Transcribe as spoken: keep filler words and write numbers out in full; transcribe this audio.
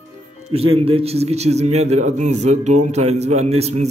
Üzerinde çizgi çizdiğim yerlere adınızı, doğum tarihinizi ve anne isminizi